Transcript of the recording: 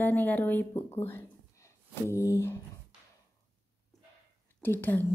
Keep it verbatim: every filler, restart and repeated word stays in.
Karo ibuku di didang.